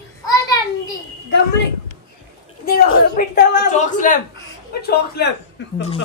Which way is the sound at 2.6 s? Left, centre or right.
Left.